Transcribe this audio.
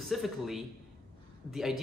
Specifically, the idea.